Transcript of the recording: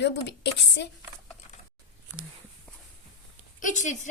Bu bir eksi. 3 litre.